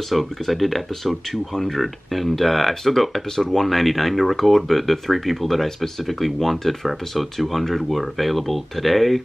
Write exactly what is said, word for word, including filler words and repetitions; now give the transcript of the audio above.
Because I did episode two hundred, and uh, I've still got episode one ninety-nine to record, but the three people that I specifically wanted for episode two hundred were available today.